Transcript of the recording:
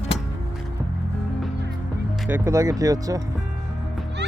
깨끗하게 비었죠?